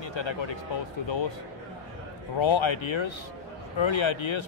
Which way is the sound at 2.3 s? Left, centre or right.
Left.